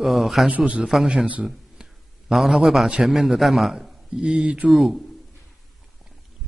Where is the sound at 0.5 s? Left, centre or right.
Centre.